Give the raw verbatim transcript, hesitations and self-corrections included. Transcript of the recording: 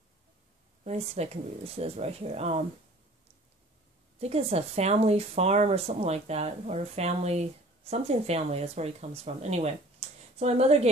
Let me see if I can read this. It says right here. Um, I think it's a family farm or something like that, or a family, something family. That's where he comes from. Anyway, so my mother gave.